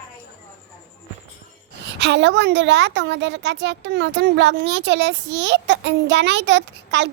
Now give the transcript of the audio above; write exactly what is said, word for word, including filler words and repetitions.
Hello বন্ধুরা, তোমাদের কাছে একটা নতুন ব্লগ নিয়ে চলে এসেছি। তো জানাই তো কাল।